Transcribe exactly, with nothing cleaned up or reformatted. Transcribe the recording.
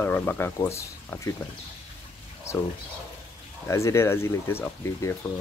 Run back a course of treatment. So that's it there, that's the latest update there for.